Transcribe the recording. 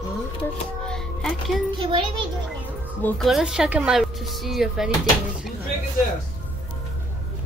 Okay, what are we doing now? We're gonna check in my to see if anything is. Who's drinking this?